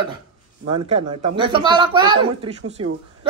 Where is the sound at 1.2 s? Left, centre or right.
Centre.